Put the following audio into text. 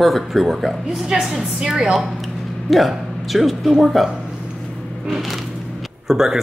Perfect pre-workout. You suggested cereal. Yeah, cereal's good workout. For breakfast.